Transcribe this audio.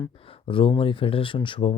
Rowmari federation সভাপতি।